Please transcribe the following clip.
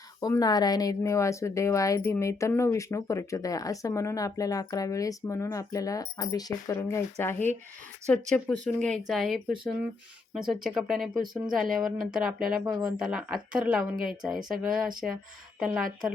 ओम नारायण विद्महे वासुदेवाय धीमहि तन्नो विष्णू प्रचोदयात असं म्हणून आपल्याला 11 वेळेस म्हणून आपल्याला अभिषेक करून घ्यायचा आहे. स्वच्छ पुसून घ्यायचं आहे. पुसून स्वच्छ कपड्याने पुसून झाल्यावर नंतर आपल्याला भगवंताला अत्तर लावून घ्यायचं आहे. सगळं अशा त्यांना अत्तर.